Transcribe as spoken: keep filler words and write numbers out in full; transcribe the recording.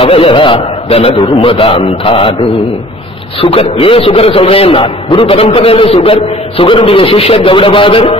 கவயா தன துர்மதாந்தாது. சுகர், ஏன் சுகர் சொல்றேன்னா குரு பரம்பரையில சுகர், சுகருடைய சிஷ்யர் கௌடபாதர்.